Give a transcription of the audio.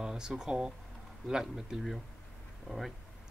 So-called light material. Alright.